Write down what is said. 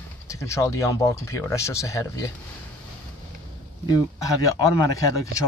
to control the onboard computer that's just ahead of you. You have your automatic headlight control.